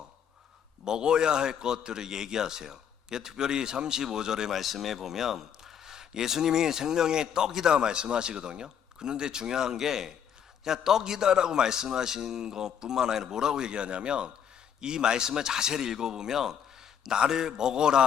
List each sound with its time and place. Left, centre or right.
0.9 s speech: centre
4.5 s speech: centre